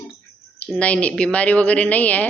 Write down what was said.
नाही नाही, बिमारी वगैरे नाही आहे.